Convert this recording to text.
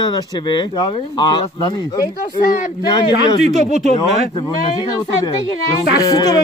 Na štěvě. Já vím, a Daný. Dej to sem, teď. Dám ti to potom, ne? Ne, to sem teď ne. Tak si to.